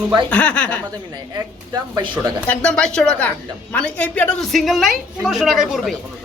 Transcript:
ভাই, দামাদামি নাই, একদম 2200 টাকা। একদম 2200 টাকা। একদম। মানে এই পেয়ারটা তো সিঙ্গেল নাই, 1500 টাকায় পড়বে।